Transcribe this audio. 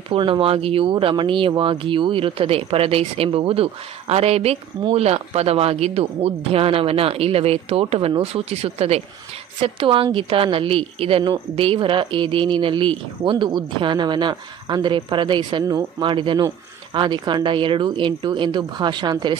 ಪರಿಪೂರ್ಣವಾಗಿಯೂ ರಮಣೀಯವಾಗಿಯೂ ಇರುತ್ತದೆ. ಪರದೈಸ್ ಎಂಬುದು ಅರೇಬಿಕ್ ಮೂಲ ಪದವಾಗಿದ್ದು ಉದ್ಯಾನವನ ಇಲ್ಲವೇ ತೋಟವನ್ನು ಸೂಚಿಸುತ್ತದೆ. ಸೆಪ್ತುವಾಂಗಿತಾನಲ್ಲಿ ಇದನ್ನು ದೇವರ ಏದೇನಿನಲ್ಲಿ ಒಂದು ಉದ್ಯಾನವನ ಅಂದರೆ ಪರದೈಸನ್ನು ಮಾಡಿದನು, ಆದಿಕಾಂಡ 2:8 ಎಂದು ಭಾಷಾಂತರಿಸಲಾಗಿದೆ.